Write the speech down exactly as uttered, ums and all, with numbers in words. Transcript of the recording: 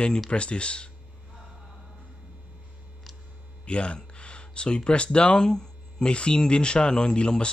Then you press this. Yan. So you press down, may theme din siya, no? Hindi lang basta.